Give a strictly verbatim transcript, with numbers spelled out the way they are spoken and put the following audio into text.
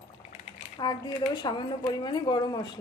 আর দিয়ে দেবো সামান্য পরিমাণে গরম মশলা।